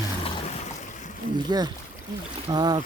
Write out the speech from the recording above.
이게, 아,